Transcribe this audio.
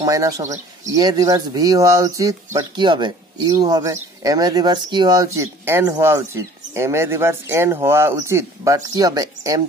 Minus হবে। ই এর reverse V হওয়া উচিত, বাট কি হবে? ইউ হবে। এম এর রিভার্স কি হওয়া উচিত? এন হওয়া উচিত। এম এর রিভার্স এন হওয়া উচিত, বাট কি হবে? এম।